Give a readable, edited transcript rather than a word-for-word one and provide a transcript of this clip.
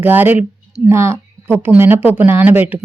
గారెలు పప్పు మినపప్పు నానబెట్టుకుని.